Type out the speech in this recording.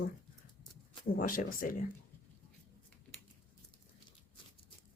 У вашій оселі.